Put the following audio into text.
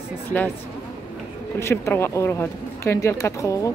سلسلات، كلشي ب 3 اورو. هذا كاين ديال 4 اورو.